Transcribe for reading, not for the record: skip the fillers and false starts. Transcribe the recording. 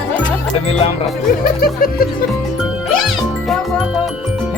Demi lamrat.